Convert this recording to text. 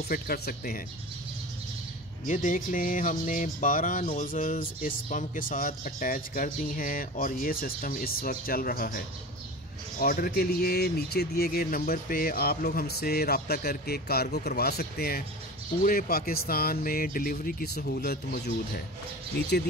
Fit कर सकते हैं। ये देख लें, हमने 12 नोज़ल्स इस पंप के साथ अटैच कर दी हैं और ये सिस्टम इस वक्त चल रहा है। ऑर्डर के लिए नीचे दिए गए नंबर पे आप लोग हमसे राब्ता करके कार्गो करवा सकते हैं। पूरे पाकिस्तान में डिलीवरी की सहूलत मौजूद है। नीचे।